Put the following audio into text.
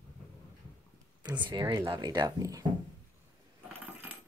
He's very lovey-dovey.